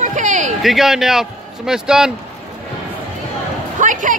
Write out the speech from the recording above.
Keep going now. It's almost done. High kick.